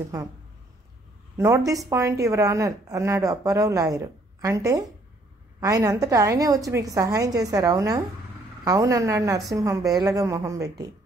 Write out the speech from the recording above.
Note this point your honour అన్నాడు Apparao lawyer. అంటే ఆయన అంతటా ఆయనే వచ్చి మీకు సహాయం చేశారు, అవునా? అవునన్నాడు నరసింహం బేలగా మొహం పెట్టి.